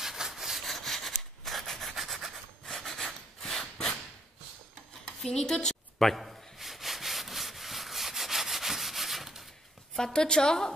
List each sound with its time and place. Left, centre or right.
0.0 s sawing: centre
0.7 s rub: centre
2.6 s sawing: centre
5.0 s a sound: centre
9.9 s a woman's voice: centre